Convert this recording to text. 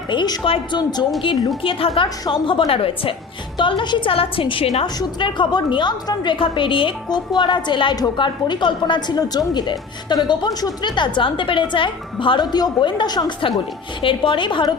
বেশ কয়েকজন জঙ্গির লুকিয়ে থাকার সম্ভাবনা রয়েছে। তল্লাশি চালাচ্ছেন সেনা। সূত্রের খবর, নিয়ন্ত্রণ রেখা পেরিয়ে কুপওয়ারা জেলায় ঢোকার পরিকল্পনা ছিল জঙ্গিদের। তবে গোপন সূত্রে তা জানতে পেরে যায় ভারতীয় গোয়েন্দা সংস্থাগুলি। এরপরে ভারত।